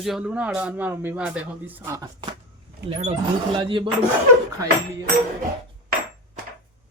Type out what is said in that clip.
લુણાવાડા અને મારા મમ્મી માટે હોલી સાસ. લેડો, ભૂખ લાગી, બરોબર ખાઈ લઈએ.